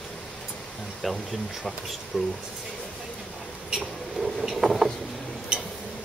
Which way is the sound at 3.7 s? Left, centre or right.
Centre.